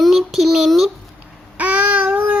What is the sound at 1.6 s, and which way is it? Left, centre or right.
Child singing, right.